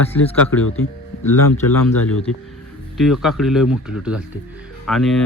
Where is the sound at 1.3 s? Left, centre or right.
Left.